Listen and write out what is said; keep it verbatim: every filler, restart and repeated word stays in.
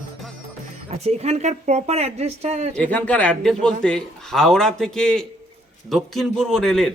আচ্ছা, এখানকার প্রপার অ্যাড্রেসটা? এখানকার অ্যাড্রেস বলতে হাওড়া থেকে দক্ষিণ পূর্ব রেলের।